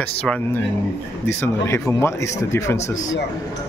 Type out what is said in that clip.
Test run and listen to the headphone. What is the differences?